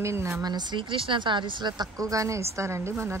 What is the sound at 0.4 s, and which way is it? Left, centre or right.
Speech, right.